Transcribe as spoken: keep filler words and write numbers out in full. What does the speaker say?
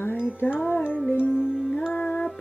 My darling.